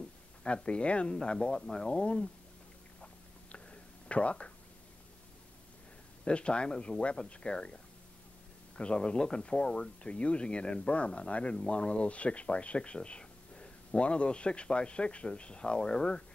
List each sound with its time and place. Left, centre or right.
0.4 s speech: left
3.5 s a sound: left
6.2 s speech: left